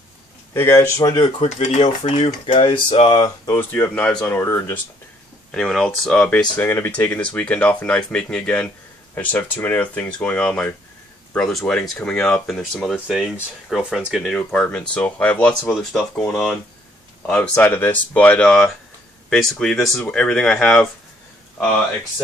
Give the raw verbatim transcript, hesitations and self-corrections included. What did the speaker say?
Hey guys, just want to do a quick video for you guys. Uh, those of you who have knives on order and just anyone else. Uh, basically, I'm going to be taking this weekend off of knife making again. I just have too many other things going on. My brother's wedding's coming up, and there's some other things. Girlfriend's getting a new apartment, so I have lots of other stuff going on outside of this. But uh, basically, this is everything I have, uh, except.